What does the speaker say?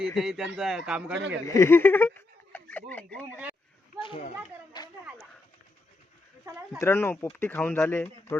ते त्यांचं काम काढून घेतलं. मित्रांनो, पोपटी खाऊन झाले. थोडं.